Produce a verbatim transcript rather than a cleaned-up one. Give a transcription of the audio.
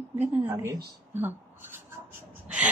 Ganun. Amis? Oh.